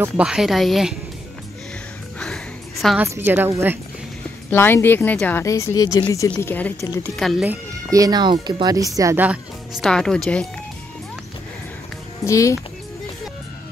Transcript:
लोग बाहर आए हैं, सांस भी चढ़ा हुआ है। लाइन देखने जा रहे हैं, इसलिए जल्दी जल्दी कह रहे जल्दी कर ले, ये ना हो कि बारिश ज़्यादा स्टार्ट हो जाए। जी।